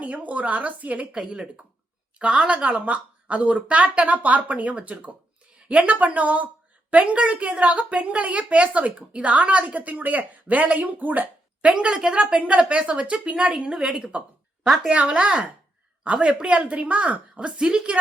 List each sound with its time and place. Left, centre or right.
0.0 s a woman's voice: right
2.1 s speech: right
2.6 s a woman's voice: right
11.7 s speech: right
13.7 s a woman's voice: centre
14.0 s a woman's voice: right
17.6 s speech: right